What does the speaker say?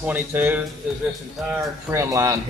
22 is this entire trim line.